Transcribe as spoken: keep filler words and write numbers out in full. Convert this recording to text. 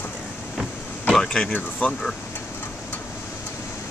But I can't hear the thunder.